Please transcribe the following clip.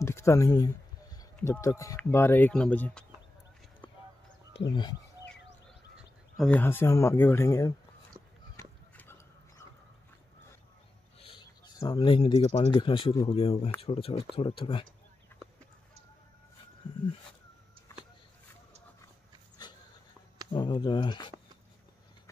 दिखता नहीं है जब तक 12-1 न बजे। तो अब यहाँ से हम आगे बढ़ेंगे। सामने ही नदी का पानी दिखना शुरू हो गया होगा, थोड़ा थोड़ा थोड़ा थोड़ा। और।